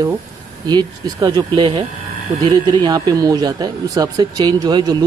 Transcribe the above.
हो, ये इसका जो प्ले है वो धीरे धीरे यहाँ पे मूव हो जाता है। उस हिसाब से चेन जो है जो।